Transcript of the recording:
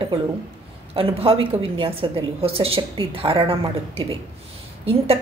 ಅನುಭಾವಿಕ ವಿನ್ಯಾಸದಲ್ಲಿ ಹೊಸ ಶಕ್ತಿ ಧಾರಣ ಮಾಡುತ್ತಿವೆ. ಇಂಥ.